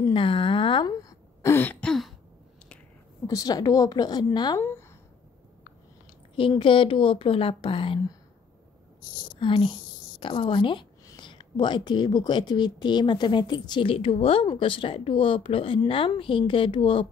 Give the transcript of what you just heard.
Muka surat 26 hingga 28. Ha ni, kat bawah ni. Buat buku aktiviti matematik jilid 2, muka surat 26 hingga 28.